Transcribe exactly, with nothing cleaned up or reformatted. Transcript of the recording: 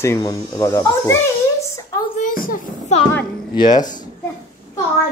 Seen one like that Oh, before. these! Oh, those are fun. Yes. They're fun.